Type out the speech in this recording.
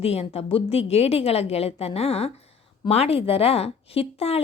ಅಂತ. ಬುದ್ಧಿಗೇಡಿಗಳ ಗೆಳೆತನ ಮಾಡಿದರ ಹಿತ್ತಾಳೆ.